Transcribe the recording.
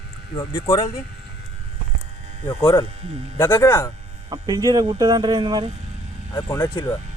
ఇగో ఈ కూరలది, ఇగో కూరలు దగ్గర. పింజీర గుట్టదంటారు ఏంది మరి? అది కొండ చిలువ.